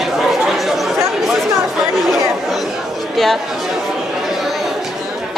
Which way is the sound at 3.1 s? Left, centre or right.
Centre.